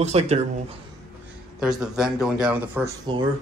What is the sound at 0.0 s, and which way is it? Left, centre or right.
Speech, centre.